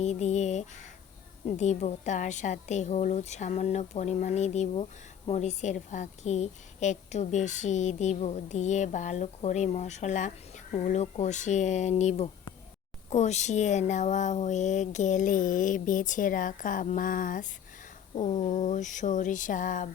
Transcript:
দিয়ে দিব। তার সাথে হলুদ সামান্য পরিমাণে দিব, মরিচের ফাঁকি একটু বেশি দিব। দিয়ে ভালো করে মশলাগুলো কষিয়ে নিব। কষিয়ে নেওয়া হয়ে গেলে বেছে রাখা মাছ ও সরিষা।